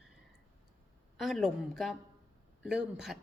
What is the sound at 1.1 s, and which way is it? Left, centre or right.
A woman's voice, centre.